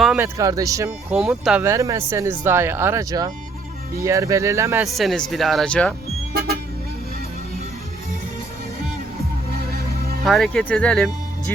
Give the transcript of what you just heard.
Devam et kardeşim. Komut da vermezseniz dahi araca, bir yer belirlemezseniz bile araca hareket edelim.